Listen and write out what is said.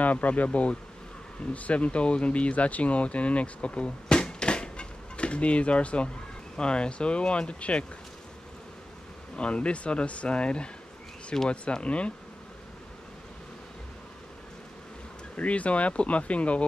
Have probably about 7,000 bees hatching out in the next couple days or so. Alright, so we want to check on this other side, see what's happening. The reason why I put my finger